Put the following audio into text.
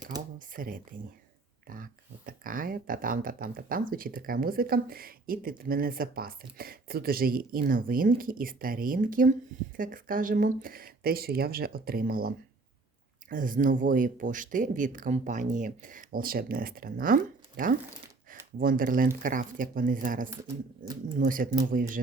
Цікаво всередині. Так, вот така, та там, та там, та там звучить така музика. І тут в мене запаси. Тут вже є і новинки, і старинки, так скажемо, те, що я вже отримала з нової пошти від компанії «Волшебная страна». Да? Wonderland Craft, як вони зараз носять новий вже.